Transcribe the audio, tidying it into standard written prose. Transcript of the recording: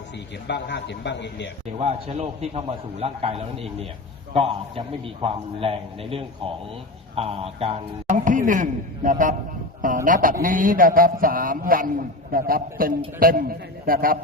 4 เข็มบ้าง 5 เข็มบ้างเองเนี่ยแต่ว่าเชื้อโรคที่เข้ามาสู่ร่างกายเรานั่นเองเนี่ยก็อาจจะไม่มีความรุนแรงในเรื่องของ การ ครั้งที่หนึ่งนะครับณบัดนี้นะครับ3 วันนะครับเต็มเต็มนะครับ